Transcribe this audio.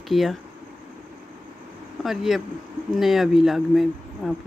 किया। और ये नया वीलाग में आप।